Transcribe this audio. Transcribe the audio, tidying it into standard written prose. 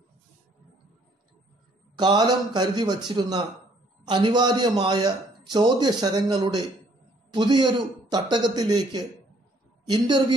കാലം കരുതി വച്ചിരുന്ന അനിവാര്യമായ ചോദ്യശരങ്ങളുടെ പുതിയൊരു തട്ടകത്തിലേക്ക് ഇന്റർവ്യൂ.